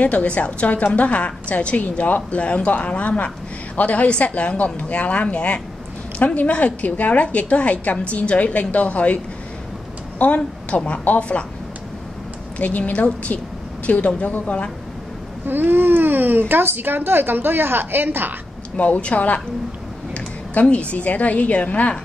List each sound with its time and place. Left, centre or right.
0.0 s a woman's voice: left
12.5 s a woman's voice: left
14.4 s a woman's voice: left
15.4 s speech: right
18.8 s a woman's voice: left
20.7 s a woman's voice: left